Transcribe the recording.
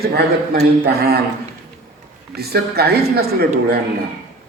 भागत नाही तहान, दिसत काहीच नसलं डोळ्यांना.